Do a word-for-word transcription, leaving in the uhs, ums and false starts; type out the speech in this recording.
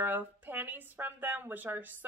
Of panties from them, which are so